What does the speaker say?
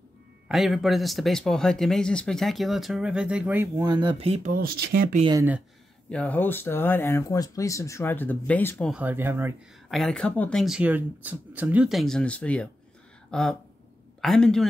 Hi everybody, this is the Baseball Hut, the amazing, spectacular, terrific, the great one, the people's champion, your host, the Hut, and of course, please subscribe to the Baseball Hut if you haven't already. I got a couple of things here, some new things in this video. I haven't been doing